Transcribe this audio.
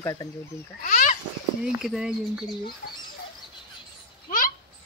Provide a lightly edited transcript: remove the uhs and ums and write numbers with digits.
कर तनी जूम कर। कितना जूम करी।